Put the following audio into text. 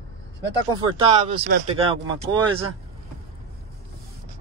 Se vai estar confortável, se vai pegar em alguma coisa.